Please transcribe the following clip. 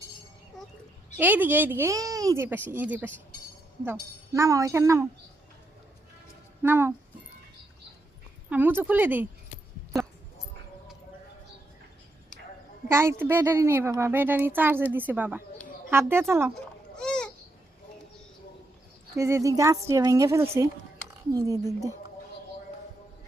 এইদিকে এইদিকে, এই যে পাশে, এই যে পাশে দাও, নামাও, এখানে নামাও, নামাও। আর মুচো খুলে দিই। গাড়িতে ব্যাটারি নেই বাবা, ব্যাটারি চার্জে দিছে বাবা, হাত দিয়ে চালাও। এই যে দিক দিয়ে আশ্রয় ভেঙে ফেলছি, এই যে দিক দিয়ে।